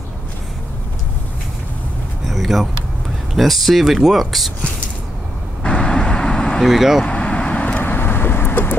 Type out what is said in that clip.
There we go. Let's see if it works. Here we go.